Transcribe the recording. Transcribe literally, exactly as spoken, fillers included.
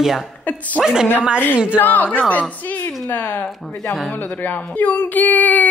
Questo è mio marito. No, questo è Jin. Vediamo, come lo troviamo. Yoongi.